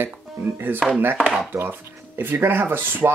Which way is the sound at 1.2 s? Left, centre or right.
Centre.